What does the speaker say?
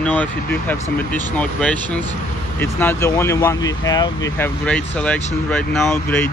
Know if you do have some additional questions. It's not the only one we have. We have great selections right now, great.